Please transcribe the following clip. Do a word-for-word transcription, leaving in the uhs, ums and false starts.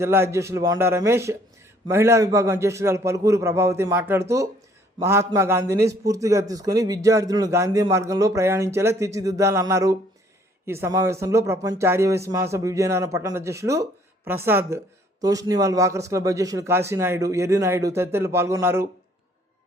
జిల్లా అధ్యక్షులు బోండా రమేష్, మహిళా విభాగం అధ్యక్షురాలు పలుకూరు ప్రభావతి మాట్లాడుతూ మహాత్మా గాంధీని స్ఫూర్తిగా తీసుకుని విద్యార్థులను గాంధీ మార్గంలో ప్రయాణించేలా తీర్చిదిద్దాలన్నారు. ఈ సమావేశంలో ప్రపంచ ఆర్యవైశ్య మహాసభ విజయనగరం పట్టణ అధ్యక్షులు ప్రసాద్, తోష్నివాల్ వాకర్స్ క్లబ్ అధ్యక్షులు కాశీనాయుడు, ఎర్రినాయుడు తదితరులు పాల్గొన్నారు.